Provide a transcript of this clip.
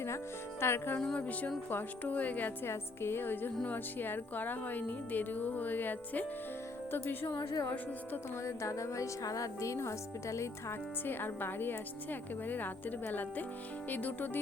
না, তার কারণে আমার ভীষণ কষ্ট হয়ে গেছে আজকে, ওই জন্য আর শেয়ার করা হয়নি, দেরিও হয়ে গেছে। তো ভীষণ অসুস্থ, তোমাদের দাদাভাই সারা দিন হসপিটালেই থাকছে আর বাড়ি আসছে একেবারে রাতের বেলাতে। এই দুটো দিন।